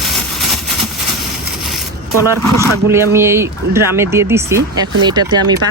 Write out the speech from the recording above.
কলার খোসাগুলি আমি এই ড্রামে দিয়ে দিছি। এখন এটাতে আমি